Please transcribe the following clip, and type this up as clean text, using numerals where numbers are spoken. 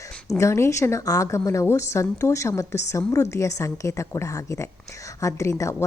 ಗಣೇಶನ ಆಗಮನವು ಸಂತೋಷ ಮತ್ತು ಸಮೃದ್ಧಿಯ ಸಂಕೇತ ಕೂಡ ಆಗಿದೆ. ಆದ್ದರಿಂದ.